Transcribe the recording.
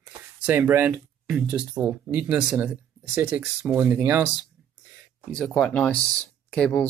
Same brand, just for neatness and aesthetics more than anything else. These are quite nice cables.